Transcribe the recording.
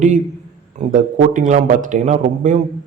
இந்த கோட்டிங்லாம் பார்த்துட்டிங்கன்னா ரொம்பவும்.